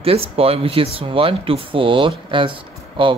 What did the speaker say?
This point, which is 1 to 4 as of